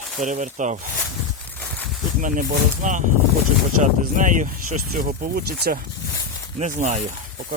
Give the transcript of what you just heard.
Перевертав. Тут в мене борозна, хочу почати з нею. Що з цього вийде, не знаю.